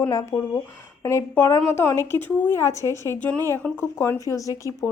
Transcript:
না পরবো, মানে পরার মতো অনেক কিছুই আছে, সেই জন্যই এখন খুব কনফিউজ যে কী পরবো।